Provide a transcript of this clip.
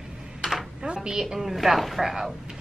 Be in Velcro.